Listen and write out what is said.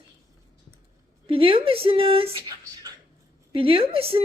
Biliyor musunuz? Biliyor musunuz?